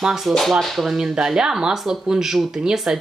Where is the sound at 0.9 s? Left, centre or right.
Centre.